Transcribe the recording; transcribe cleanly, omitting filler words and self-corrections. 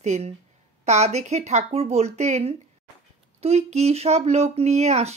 তা দেখে ঠাকুর বলতেন, তুই কি সব লোক নিয়ে আসিস?